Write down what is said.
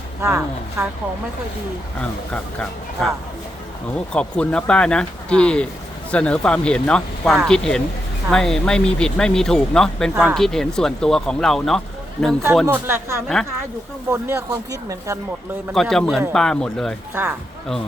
ค่ะ อ๋อ ขายของไม่ค่อยดี อ้าวครับครับครับ ค่ะ โอ้ขอบคุณนะป้านะ ที่เสนอความเห็นเนาะความคิดเห็น ค่ะ ไม่มีผิดไม่มีถูกเนาะเป็นความคิดเห็นส่วนตัวของเราเนาะหนึ่งคน เหมือนกันหมดแหละค่ะแม่ค้าอยู่ข้างบนเนี่ยความคิดเหมือนกันหมดเลยมัน ก็จะเหมือนป้าหมดเลย ค่ะ เออ